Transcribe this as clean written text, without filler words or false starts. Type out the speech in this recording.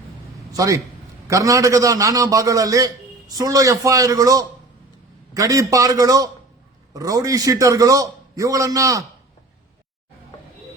ಸಾರಿ, ಕರ್ನಾಟಕದ ನಾನಾ ಭಾಗಗಳಲ್ಲಿ ಸುಳ್ಳು ಎಫ್ಐಆರ್ಗಳು, ಗಡೀಪಾರ್ಗಳು, ರೌಡಿ ಶೀಟರ್ಗಳು ಇವುಗಳನ್ನ.